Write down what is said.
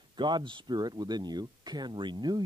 God's Spirit within you can renew.